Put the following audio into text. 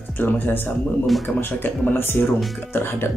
Dalam masa yang sama, membuatkan masyarakat memandang serong terhadap.